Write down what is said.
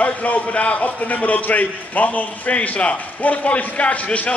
Uitlopen daar op de nummer 2, Manon Veenstra. Voor de kwalificatie dus geldt.